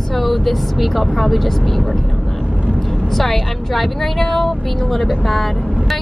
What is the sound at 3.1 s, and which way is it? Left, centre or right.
A woman's voice, centre.